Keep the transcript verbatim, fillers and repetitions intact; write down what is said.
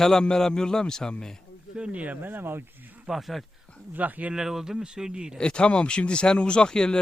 Selam melam yollamışsan mı? Söylüyorum ben ama başka uzak yerler oldu mu söylüyorum. E tamam, şimdi sen uzak yerlere.